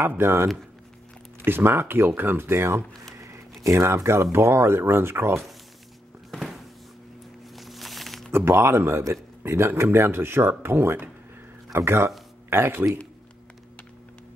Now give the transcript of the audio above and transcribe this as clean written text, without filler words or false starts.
I've done is my keel comes down, and I've got a bar that runs across the bottom of it. It doesn't come down to a sharp point. I've got actually